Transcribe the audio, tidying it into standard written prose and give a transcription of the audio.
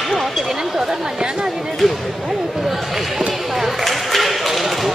No, que vienen todos mañana, vienen. Vale, pero.